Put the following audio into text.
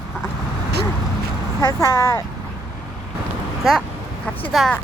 살살. 자, 갑시다.